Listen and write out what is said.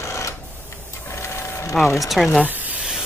Always turn the